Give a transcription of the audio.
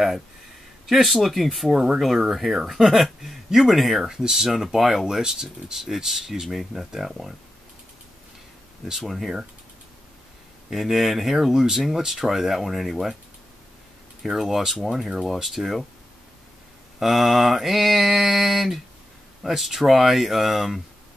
Just looking for regular hair. Human hair. This is on the bio list. It's excuse me, not that one. This one here. And then hair losing. Let's try that one anyway. Hair loss 1, hair loss 2. And let's try